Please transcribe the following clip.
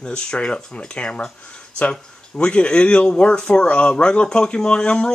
Straight up from the camera. So it'll work for regular Pokemon Emerald.